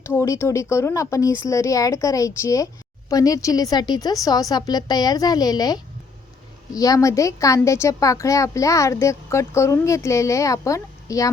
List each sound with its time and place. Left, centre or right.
0.0 s a woman's voice: centre